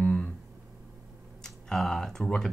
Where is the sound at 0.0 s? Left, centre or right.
Centre.